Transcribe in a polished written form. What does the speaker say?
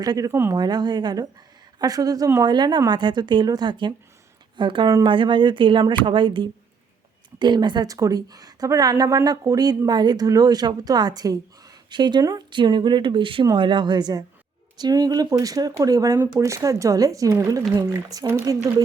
কীরকম ময়লা হয়ে গেল। আর শুধু তো ময়লা না, মাথায় তো তেলও থাকে, কারণ মাঝে মাঝে তেল আমরা সবাই দিই, তেল ম্যাসাজ করি, তারপর রান্না বান্না করি, বাইরে ধুলো এসব তো আছেই, সেই জন্য চিরুনিগুলো একটু বেশি ময়লা হয়ে যায়। চিরুনিগুলো পরিষ্কার করে এবার আমি পরিষ্কার জলে চিরুনিগুলো ধুয়ে নিচ্ছি। আমি কিন্তু।